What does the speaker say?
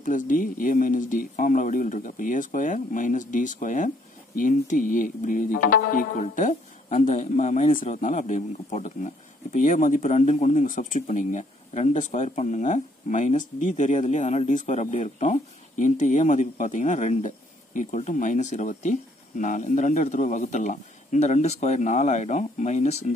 Plus d a minus d formula வடிவில் இருக்குது. அப்போ a square minus d square into a இப்படி எழுதிக்கலாம். ஈக்குவல் டு அந்த மைனஸ் 24 அப்படியே இங்கே போட்டுக்கோங்க. இப்போ ஏ மதிப்பு 2ன்னு கொண்டு வந்து இங்கே சப்ஸ்டியூட் பண்ணிக்கங்க. 2 ஸ்கொயர் பண்ணுங்க, மைனஸ் டி தெரியாது இல்லையா, அதனால் டி ஸ்கொயர் அப்படியே இருக்கட்டும். இன்ட்டு ஏ மதிப்பு பார்த்தீங்கன்னா 2 equal to minus 24. இந்த 2 எடுத்துட்டு போய் வகுத்துடலாம். இந்த 2 ஸ்கொயர் 4 ஆகிடும், மைனஸ்.